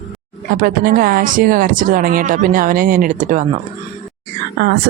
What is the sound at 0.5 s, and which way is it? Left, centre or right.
Speech, right.